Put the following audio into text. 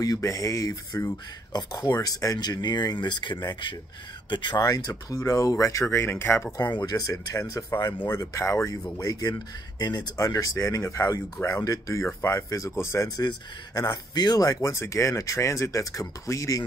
You behave through, of course, engineering this connection. The trine to Pluto retrograde in Capricorn will just intensify more the power you've awakened in its understanding of how you ground it through your five physical senses. And I feel like, once again, a transit that's completing